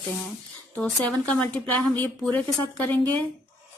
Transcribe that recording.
हैं। तो 7 का मल्टीप्लाई हम ये पूरे के साथ करेंगे।